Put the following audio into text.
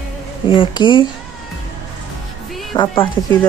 E aqui, a parte aqui.